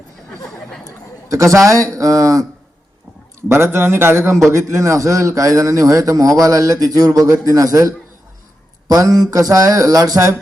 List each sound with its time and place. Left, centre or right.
0.3 s chatter: centre
1.3 s a man's voice: right
3.5 s a man's voice: right